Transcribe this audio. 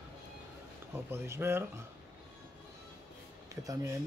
Como podéis ver, que también